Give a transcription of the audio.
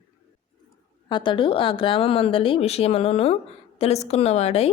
అతడు ఆ గ్రామమందలి విషయములను తెలుసుకున్నవాడై.